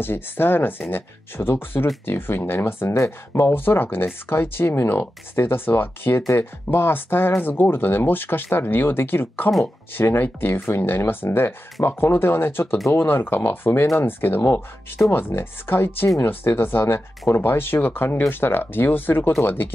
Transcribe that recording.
じスターアライアンスにね、所属するっていう風になりますんで、まあおそらくね、スカイチームのステータスは消えて、まあスターアライアンスゴールドね、もしかしたら利用できるかもしれないっていう風になりますんで、まあこの点はね、ちょっとどうなるかまあ不明なんですけども、ひとまずね、スカイチームのステータスはね、この買収が完了したら利用することができ